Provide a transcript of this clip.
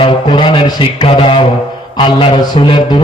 কোরআনের শিক্ষা দাও, আল্লাহ রসুলের।